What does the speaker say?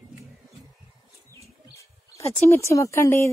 పచ్చిమిర్చి మొక్క అండి.